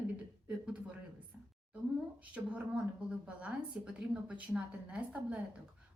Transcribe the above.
Утворилися. Тому, щоб гормони були в балансі, потрібно починати не з таблеток,